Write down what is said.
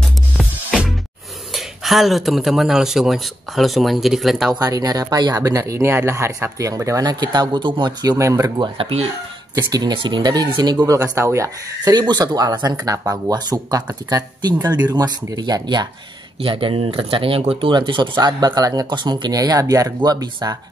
Halo teman-teman, halo semuanya, halo semuanya. Jadi kalian tahu hari ini hari apa? Ya benar, ini adalah hari Sabtu yang bagaimana gue tuh mau cium member gue. Tapi just kidding, just kidding. Tapi di sini gue bakal kasih tahu ya, 1001 alasan kenapa gue suka ketika tinggal di rumah sendirian. Ya, dan rencananya gue tuh nanti suatu saat bakalan ngekos mungkin ya, biar gue bisa.